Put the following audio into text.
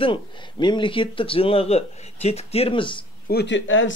Мемлекеттік жаңағы тетіктеріміз өте әлсіз.